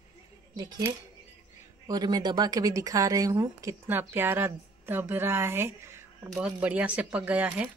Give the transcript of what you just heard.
देखिए, और मैं दबा के भी दिखा रही हूँ कितना प्यारा दब रहा है और बहुत बढ़िया से पक गया है।